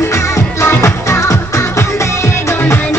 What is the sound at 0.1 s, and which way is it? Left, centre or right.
Music, left.